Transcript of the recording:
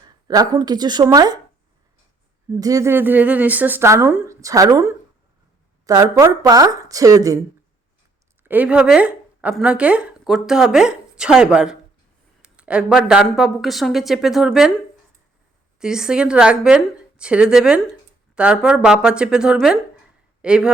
রাখুন কিছু সময়, ধীরে ধীরে ধীরে ধীরে নিঃশ্বাস টানুন, ছাড়ুন, তারপর পা ছেড়ে দিন। এইভাবে আপনাকে করতে হবে 6 বার। একবার ডান পা বুকের সঙ্গে চেপে ধরবেন, 30 সেকেন্ড রাখবেন, ছেড়ে দেবেন, তারপর বাঁ পা চেপে ধরবেন। এইভাবে।